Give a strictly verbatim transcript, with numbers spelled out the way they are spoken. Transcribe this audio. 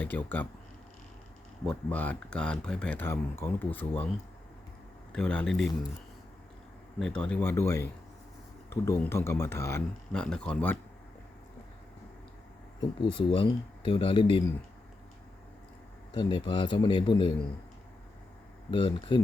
เกี่ยวกับ บทบาทการเผยแผ่ธรรมของหลวงปู่สวง เทวดาเลี้ยงดิน ในตอนที่ว่าด้วย ธุดงค์ท่องกรรมฐานณนครวัด หลวงปู่สวง เทวดาเลี้ยงดิน ท่านได้พาสามเณรผู้หนึ่ง เดินขึ้น